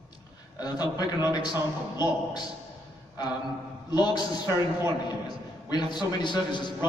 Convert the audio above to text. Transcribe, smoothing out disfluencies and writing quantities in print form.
And I'll pick another example, logs. Logs is very important here. We have so many services.